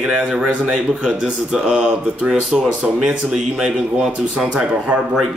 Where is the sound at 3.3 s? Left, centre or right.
Centre.